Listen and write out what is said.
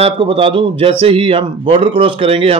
आपको बता दूं, जैसे ही हम बॉर्डर क्रॉस करेंगे।